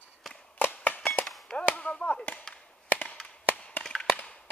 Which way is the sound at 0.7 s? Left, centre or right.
Left.